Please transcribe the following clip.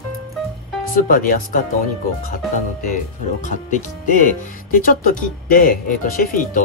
スーパーで安かったお肉を買ったので、それを買ってきて、で、ちょっと切って、シェフィーと